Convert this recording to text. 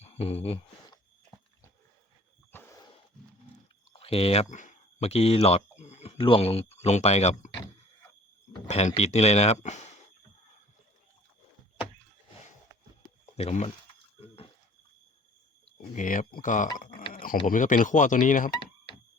โอเคครับ เมื่อกี้หลอด ล่วงลงไปกับ แผ่นปิดนี่เลยนะครับ เดี๋ยวมัน โอเคครับก็ ของผมนี่ก็เป็นขั้วตัวนี้นะครับ